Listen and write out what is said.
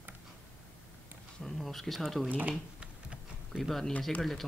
Mouse के साथ हो ही नहीं रही, कोई बात नहीं, ऐसे कर लेता हूँ।